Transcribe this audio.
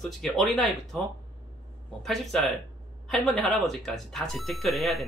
솔직히 어린아이부터 80살 할머니 할아버지까지 다 재테크를 해야 되는.